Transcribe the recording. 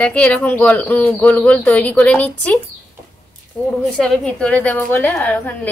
এটাকে এরকম গোল গোল গোল তৈরি করে নিচ্ছি, পুর হিসাবে ভিতরে দেবো বলে। আর ওখানে।